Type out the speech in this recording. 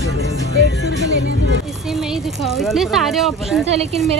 150 रुपये लेने हैं तो इसे मैं ही दिखाऊँ, इतने सारे ऑप्शन है, लेकिन मेरा।